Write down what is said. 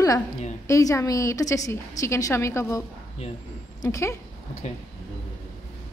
এই যে আমি এটা চেয়েছি, চিকেন শামি কাবাব। Yeah. Okay. Okay.